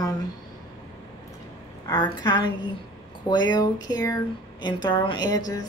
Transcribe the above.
Arcani Quail Care and Throne Edges.